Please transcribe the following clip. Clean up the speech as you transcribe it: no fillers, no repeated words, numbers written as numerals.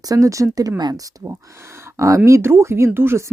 Це не джентльменство. Мій друг, він дуже